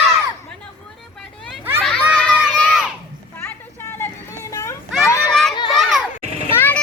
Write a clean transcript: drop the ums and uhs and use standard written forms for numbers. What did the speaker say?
మన ఊరి బడి పాఠశాల విలీనం.